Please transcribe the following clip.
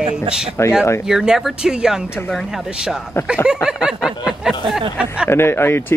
Age. Yep, you're never too young to learn how to shop. And are you